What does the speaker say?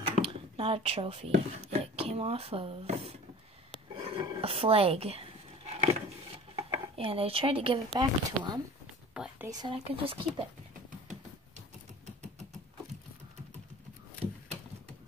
Not a trophy. It came off of a flag. And I tried to give it back to them, but they said I could just keep it.